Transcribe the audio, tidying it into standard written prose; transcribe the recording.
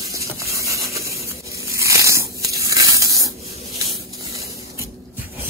(no speech)